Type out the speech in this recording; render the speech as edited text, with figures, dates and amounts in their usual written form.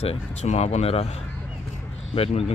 কিছু মা বোনেরা ব্যাডমিন্টন।